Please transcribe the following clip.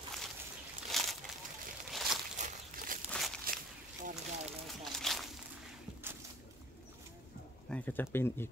ก้อนใหญ่เลยจ้ะ นี่ก็จะเป็นอีก